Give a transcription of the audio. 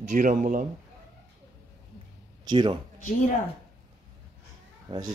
Jiyron bo'ladimi? Jiyron. Jiyron. Mana shu.